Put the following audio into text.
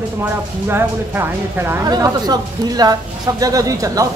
तुम्हारा पूरा है, बोले फिर आएंगे, फिर आएंगे। अरे वो तो सब ढीला, सब जगह जो ही चल रहा।